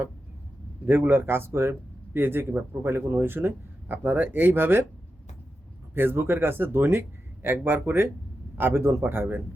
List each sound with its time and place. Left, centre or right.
0.9 s speech: right
5.9 s speech: right